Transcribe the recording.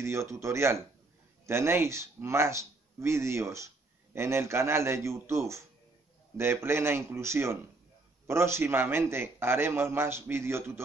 Videotutorial. Tenéis más vídeos en el canal de YouTube de Plena Inclusión. Próximamente haremos más videotutoriales.